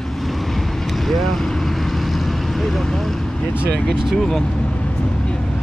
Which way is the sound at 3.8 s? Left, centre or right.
Centre.